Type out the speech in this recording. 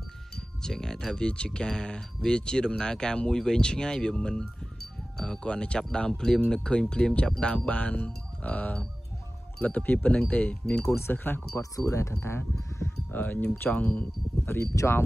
ចឹងហើយថាវាជាដំណើរការមួយវែងឆ្ងាយវាមិនគ្រាន់តែចាប់ដើមភ្លាមនឹកឃើញភ្លាមចាប់ដើមបានលទ្ធភាពប៉ុណ្្នឹងទេ។ មានកូនសិស្សខ្លះក៏គាត់សួរដែរថាតើខ្ញុំចង់រៀបចំ